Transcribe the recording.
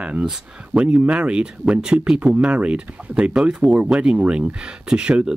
When you married, when two people married, they both wore a wedding ring to show that